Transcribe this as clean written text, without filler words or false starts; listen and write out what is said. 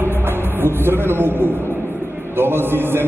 U crvenom uglu dolazi iz zemlje.